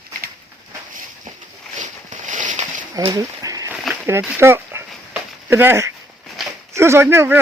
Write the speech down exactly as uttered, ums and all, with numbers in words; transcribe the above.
เอา เป็นไงพี่โต เป็นไง สู้สองนิ้วไป.